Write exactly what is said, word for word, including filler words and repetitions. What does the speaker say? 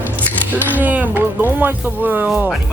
대표님, 뭐 너무 맛있어 보여요.